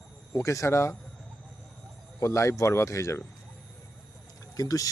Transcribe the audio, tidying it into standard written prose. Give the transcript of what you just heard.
ওকে ছাড়া ওর লাইফ বরবাদ হয়ে যাবে। কিন্তু।